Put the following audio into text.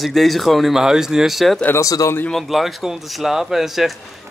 Als ik deze gewoon in mijn huis neerzet en als er dan iemand langskomt te slapen en zegt: